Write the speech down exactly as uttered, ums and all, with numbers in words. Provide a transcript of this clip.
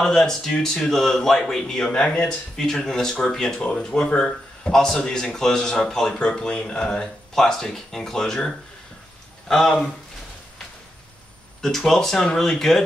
Of that's due to the lightweight Neo magnet featured in the Scorpion twelve inch woofer. Also, these enclosures are polypropylene uh, plastic enclosure. Um, the twelve sound really good.